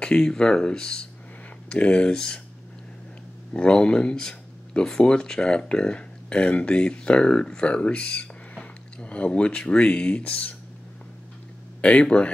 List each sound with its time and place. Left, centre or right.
0.0 s speech: centre
3.5 s speech: left
11.8 s speech: left